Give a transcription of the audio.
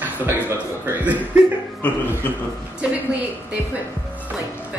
I feel like it's about to go crazy. Typically, they put like